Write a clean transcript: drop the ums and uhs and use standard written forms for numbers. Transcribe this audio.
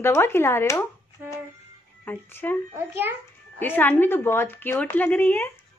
दवा खिला रहे हो? हाँ। अच्छा। और क्या? ये सानवी तो बहुत क्यूट लग रही है।